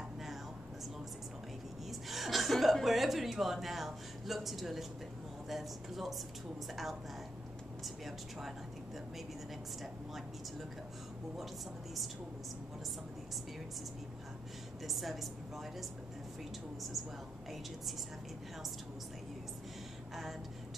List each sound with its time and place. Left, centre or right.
1.9 s a woman's voice: centre
14.9 s speech: centre